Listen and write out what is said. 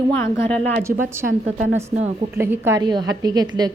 किंवा घराला अजिबात शांतता नसणं, कुठलंही कार्य हाती घेतलं.